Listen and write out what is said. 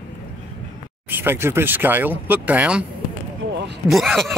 Perspective, bit scale. Look down.